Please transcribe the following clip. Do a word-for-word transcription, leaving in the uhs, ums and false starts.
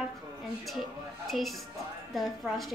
And t- taste the frosting.